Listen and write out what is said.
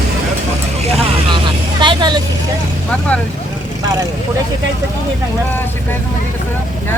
हां, काय झालं शिक्षण? माझं 12वी. 12वी. पुढे शिकायचं की हे झालं? शिकायचं म्हणजे कसं या.